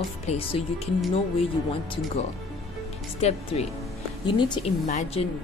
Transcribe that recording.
Place so you can know where you want to go. Step 3, you need to imagine.